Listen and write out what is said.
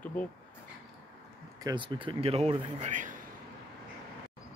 Because we couldn't get a hold of anybody.